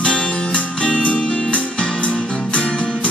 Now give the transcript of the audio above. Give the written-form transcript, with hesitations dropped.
(no speech)